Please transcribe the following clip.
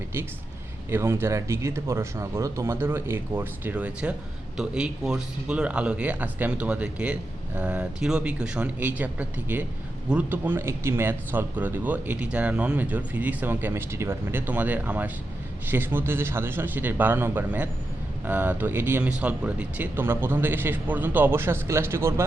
Mathematics এবং যারা ডিগ্রিতে পড়াশোনা করো তোমাদেরও এই কোর্সটি রয়েছে। তো এই কোর্সগুলোর আলোকে আজকে আমি তোমাদেরকে theory of equation এই চ্যাপ্টার থেকে গুরুত্বপূর্ণ একটি ম্যাথ সলভ করে দিব। এটি যারা নন মেজর ফিজিক্স এবং কেমিস্ট্রি ডিপার্টমেন্টে তোমাদের আমার শেষ মুহূর্তে যে সাজেশন সেটার 12 নম্বর ম্যাথ, তো এটি আমি সলভ করে দিচ্ছি। তোমরা প্রথম থেকে শেষ পর্যন্ত অবশ্যই আজকে ক্লাসটি করবা।